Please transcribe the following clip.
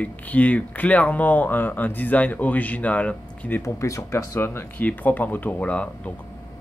Qui est clairement un design original, qui n'est pompé sur personne, qui est propre à Motorola. Donc.